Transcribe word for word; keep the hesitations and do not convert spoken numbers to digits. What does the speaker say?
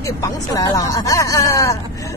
给绑起来了。